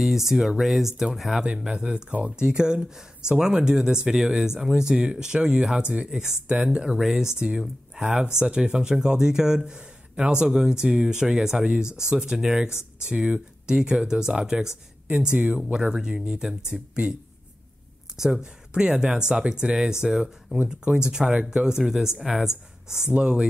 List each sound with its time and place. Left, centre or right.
0.0 s speech: centre
1.7 s speech: centre
15.0 s speech: right
18.1 s speech: centre
23.1 s speech: right